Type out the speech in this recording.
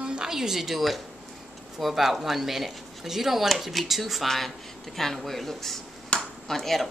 I usually do it for about 1 minute because you don't want it to be too fine to kind of where it looks unedible.